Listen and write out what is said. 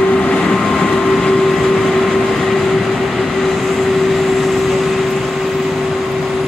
(no speech)